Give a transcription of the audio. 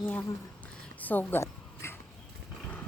Kanyang sugat.